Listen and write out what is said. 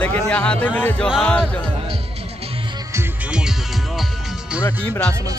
लेकिन यहाँ आते मिले जोहार जोहार। पूरा टीम राजसमंद।